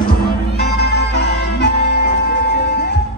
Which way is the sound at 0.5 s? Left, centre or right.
Left.